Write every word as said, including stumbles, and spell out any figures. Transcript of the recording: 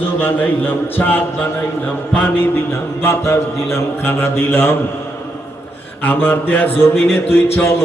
বানাইলাম, ছাদ বানাইলাম, পানি দিলাম, বাতাস দিলাম, খানা দিলাম। আমার দেয়া জমিনে তুই চল।